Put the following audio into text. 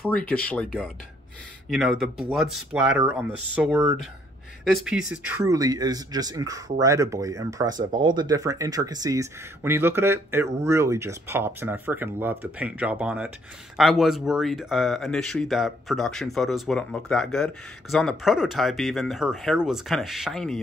Freakishly good. You know, the blood splatter on the sword. This piece is truly is just incredibly impressive. All the different intricacies. When you look at it, it really just pops, and I freaking love the paint job on it. I was worried initially that production photos wouldn't look that good, because on the prototype even, her hair was kind of shiny.